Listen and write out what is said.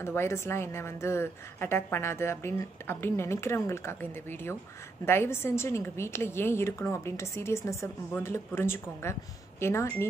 அந்த வைரஸ்லாம் என்னை வந்து அட்டாக் பண்ணாது அப்படின்னு நினைக்கிறவங்களுக்காக இந்த வீடியோ. தயவு செஞ்சு நீங்கள் வீட்டில் ஏன் இருக்கணும் அப்படின்ற சீரியஸ்னஸை முதல்ல புரிஞ்சுக்கோங்க. ஏன்னா